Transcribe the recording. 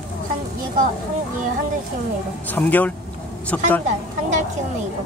얘 한 달 키우면 1억. 3개월? 석 달? 한 달 키우면 1억.